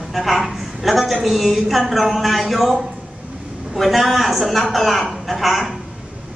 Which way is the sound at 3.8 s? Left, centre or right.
Centre.